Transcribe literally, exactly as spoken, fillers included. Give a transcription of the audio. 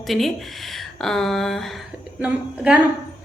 ಹೋಗ್ತೀನಿ. ನಮ್ಮ ಗಾನು.